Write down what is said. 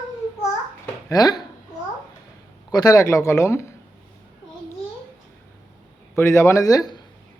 হ্যাঁ, কোথায় রাখলাম কলম? পড়ে যাবা না যে?